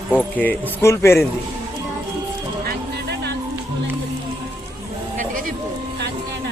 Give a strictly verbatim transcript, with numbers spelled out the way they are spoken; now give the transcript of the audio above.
Okay, school పేరేంది? గట్టిగా చెప్పు.